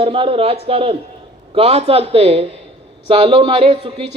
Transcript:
करणारं राजकारण का चालतंय? चालवणारे चुकीचे.